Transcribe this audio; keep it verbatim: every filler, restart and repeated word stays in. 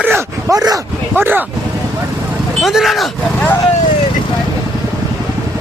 ஓடுறா ஓடுறா வந்துடுறா.